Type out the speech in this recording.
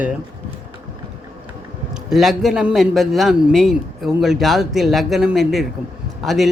லக்னம் என்பதுதான் மெயின். உங்கள் ஜாதகத்தில் லக்னம் என்று இருக்கும். அதில்.